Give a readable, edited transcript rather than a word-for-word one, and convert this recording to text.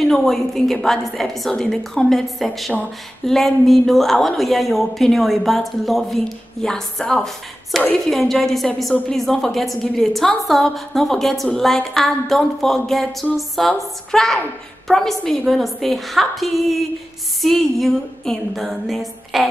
You know what you think about this episode in the comment section. Let me know. I want to hear your opinion about loving yourself. So if you enjoyed this episode, please don't forget to give it a thumbs up. Don't forget to like and don't forget to subscribe. Promise me you're going to stay happy. See you in the next